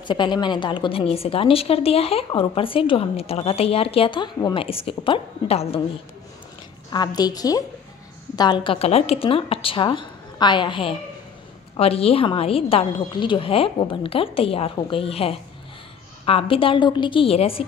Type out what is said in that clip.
सबसे पहले मैंने दाल को धनिए से गार्निश कर दिया है और ऊपर से जो हमने तड़का तैयार किया था वो मैं इसके ऊपर डाल दूँगी। आप देखिए दाल का कलर कितना अच्छा आया है और ये हमारी दाल ढोकली जो है वो बनकर तैयार हो गई है। आप भी दाल ढोकली की ये रेसिपी।